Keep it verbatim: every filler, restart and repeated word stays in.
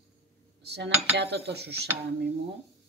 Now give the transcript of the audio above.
Σε ένα πιάτο το σουσάμι μου.